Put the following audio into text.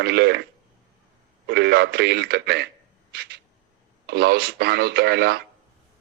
ഒരു രാത്രിയിൽ തന്നെ അല്ലാഹു സുബ്ഹാനഹു വ തആല.